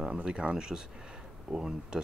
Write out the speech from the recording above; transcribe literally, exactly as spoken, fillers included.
Amerikanisches. Und das